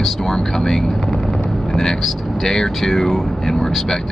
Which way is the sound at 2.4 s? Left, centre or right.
Centre.